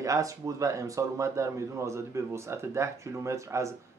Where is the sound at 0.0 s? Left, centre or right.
Right.